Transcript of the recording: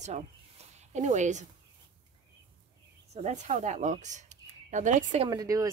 So anyways, so that's how that looks. Now the next thing I'm going to do is